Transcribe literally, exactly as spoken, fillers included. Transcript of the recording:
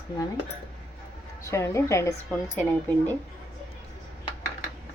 చూడండి, రెండు స్పూన్లు శనగపిండి.